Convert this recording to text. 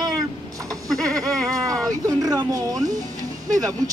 Ay, don Ramón, me da mucho